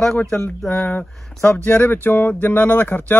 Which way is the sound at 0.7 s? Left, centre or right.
Left.